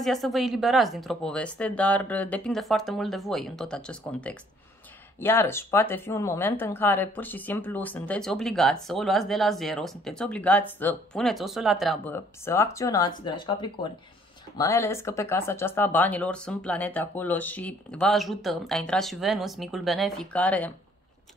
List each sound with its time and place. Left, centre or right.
0.0 s speech: centre